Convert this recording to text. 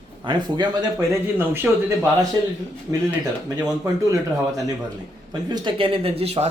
आणि फुग्यामध्ये पहिले जी 900 होते ते 1200 मिलीलिटर म्हणजे 1.2 लिटर हवा त्यांनी भरली. 25 टक्क्यांनी त्यांची श्वास.